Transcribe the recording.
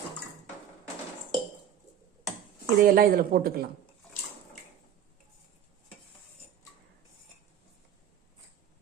இதையெல்லாம் இதில் போட்டுக்கலாம்.